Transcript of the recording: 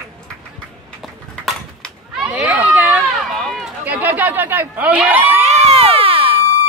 There you go. Go, go, go, go, go. Oh, yeah. Yeah!